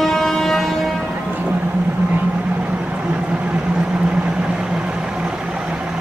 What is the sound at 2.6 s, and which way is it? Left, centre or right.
Vehicle, right.